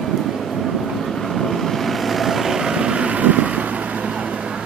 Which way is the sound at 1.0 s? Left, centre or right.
Centre.